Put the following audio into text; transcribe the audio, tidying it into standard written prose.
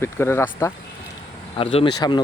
Fit করে রাস্তা, আর জমির সামনে।